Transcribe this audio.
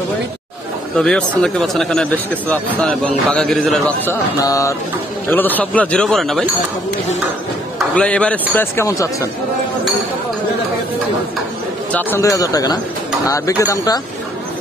তো ভিউয়ার্স দেখতে পাচ্ছেন এখানে বেশ কিছু আফসান এবং বাঘা গিরিজেলের বাচ্চা। আপনার এগুলো তো সবগুলো জিরো পড়ে না ভাই? এগুলো এবারে প্রাইস কেমন চাচ্ছেন? চাচ্ছেন 2000 টাকা না? আর বিক্রি দামটা?